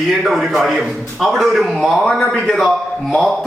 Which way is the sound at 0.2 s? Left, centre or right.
Centre.